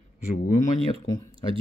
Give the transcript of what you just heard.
Живую монетку.